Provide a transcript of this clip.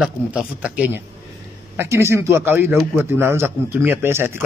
Kumtafuta Kenya, lakini si mtu wa kawaida huku ati unaanza kumtumia pesa ati.